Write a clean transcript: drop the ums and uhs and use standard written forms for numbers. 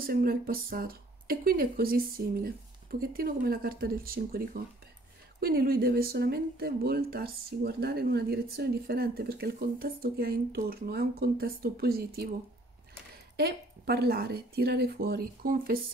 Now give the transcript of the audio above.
Sembra il passato e quindi è così simile, un pochettino come la carta del 5 di coppe. Quindi lui deve solamente voltarsi, guardare in una direzione differente, perché il contesto che ha intorno è un contesto positivo. E parlare, tirare fuori, confessare.